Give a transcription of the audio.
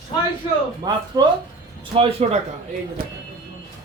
600। মাত্র 600 টাকা। এই যে দেখেন।